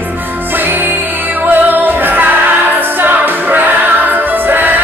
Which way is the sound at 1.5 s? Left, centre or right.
Right.